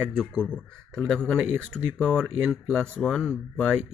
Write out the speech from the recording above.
এক যোগ করব। তাহলে দেখো, এখানে x to the power n plus one by।